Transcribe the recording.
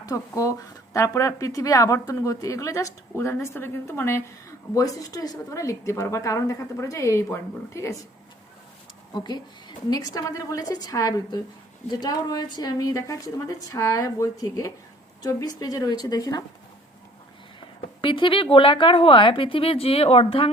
পার্থক্য, তারপরে পৃথিবীর আবর্তন গতি, এগুলো জাস্ট উদাহরণ হিসেবে কিন্তু মানে বৈশিষ্ট্য হিসেবে তোমরা লিখতে পারো বা কারণ দেখাতে পারো যে এই পয়েন্টগুলো, ঠিক আছে। ওকে, নেক্সট আমাদের বলেছে ছায়াবৃত্ত, যেটাও রয়েছে আমি দেখাচ্ছি তোমাদের ছায়া বই থেকে 24 পেজে রয়েছে, দেখে নাও। পৃথিবী গোলাকার হওয়ায় পৃথিবীর যে অর্ধাঙ্গ